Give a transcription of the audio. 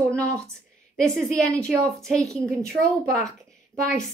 Or not. This is the energy of taking control back by